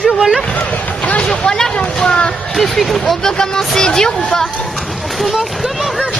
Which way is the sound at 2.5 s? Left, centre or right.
Centre.